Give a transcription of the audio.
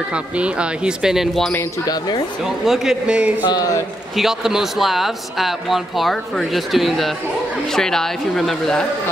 Company. He's been in One Man Two Guvnors. Don't look at me. He got the most laughs at one part for just doing the straight eye, if you remember that.